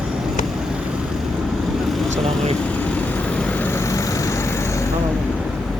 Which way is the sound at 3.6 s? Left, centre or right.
Left.